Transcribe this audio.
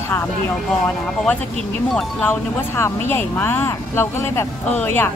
ชามเดียวพอนะ เพราะว่าจะกินไม่หมด เรานึกว่าชามไม่ใหญ่มาก เราก็เลยแบบอยาก